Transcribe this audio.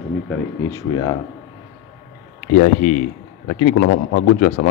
Tumika ni issue ya hii, lakini kuna magonjwa ya samaki.